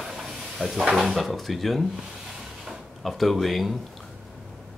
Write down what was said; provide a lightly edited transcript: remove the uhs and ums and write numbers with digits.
Isoflurane plus oxygen. After weighing.